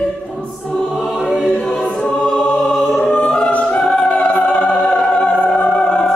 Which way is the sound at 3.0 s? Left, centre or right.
Left.